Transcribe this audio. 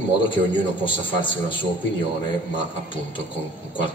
In modo che ognuno possa farsi una sua opinione, ma appunto con qualche